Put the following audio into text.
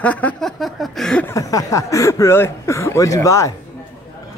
Really? What'd you buy?